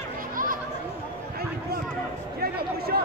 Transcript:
Diego, push up.